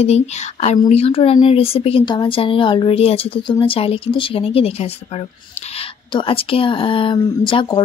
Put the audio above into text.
দিই। আর মুড়িঘণ্ট রান্নার রেসিপি কিন্তু আমার চ্যানেলে অলরেডি আছে, তো তোমরা চাইলে কিন্তু সেখানে গিয়ে দেখে আসতে পারো। তো আজকে যা গরম।